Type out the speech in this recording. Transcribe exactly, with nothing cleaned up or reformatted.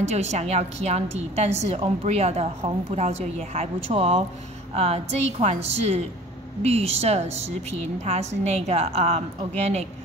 就想要 Chianti，但是 Umbria 的红葡萄酒也还不错哦。呃，这一款是绿色食品，它是那个啊、uh, organic。